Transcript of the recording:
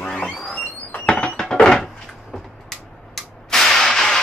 Room.